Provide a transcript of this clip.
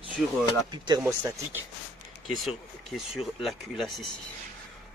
Sur la pipe thermostatique qui est sur la culasse ici.